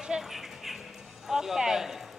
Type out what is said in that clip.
Ok.